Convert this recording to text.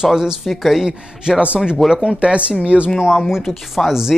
Às vezes fica aí, geração de bolha acontece mesmo, não há muito o que fazer.